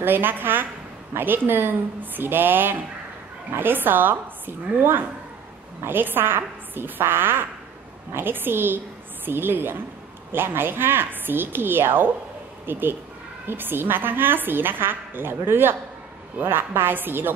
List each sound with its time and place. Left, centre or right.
0.0 s a woman's voice: right